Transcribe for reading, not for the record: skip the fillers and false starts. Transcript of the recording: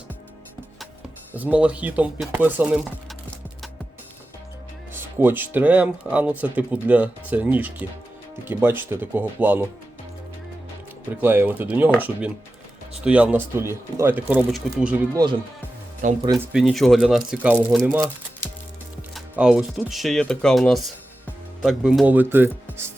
З малахітом підписаним. Скотч 3M. А, ну це типу для це ніжки. Такі, бачите, такого плану. Приклеювати до нього, щоб він стояв на столі. Давайте коробочку ту вже відложимо. Там, в принципі, нічого для нас цікавого нема. А ось тут ще є така у нас, так би мовити,